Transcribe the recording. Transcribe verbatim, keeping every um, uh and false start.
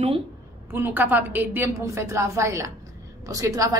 Nou, pou nou kapab ede m pou m fè travay la. Paske travay.